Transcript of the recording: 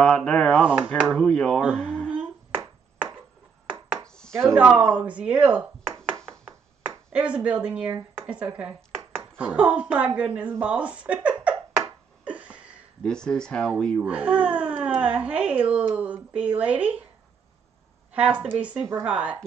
Right there. I don't care who you are. Go Dogs, yeah. It was a building year. It's okay. For real. Oh my goodness, boss. This is how we roll. Hey, little bee lady. Has to be super hot.